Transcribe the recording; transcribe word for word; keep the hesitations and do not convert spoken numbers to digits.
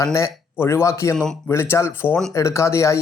തന്നെ ഒഴിവാക്കിയെന്നും വിളിച്ചാൽ ഫോൺ എടുക്കാതെയായി.